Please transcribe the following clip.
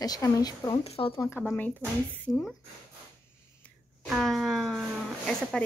Praticamente pronto, falta um acabamento lá em cima. Essa parede.